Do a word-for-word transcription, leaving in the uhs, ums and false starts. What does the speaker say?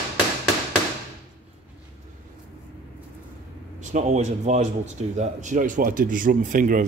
It's not always advisable to do that. Do you notice what I did was rub my finger over